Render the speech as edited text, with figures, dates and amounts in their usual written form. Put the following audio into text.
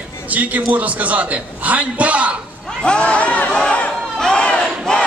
Тільки можна сказати: ганьба! Ганьба!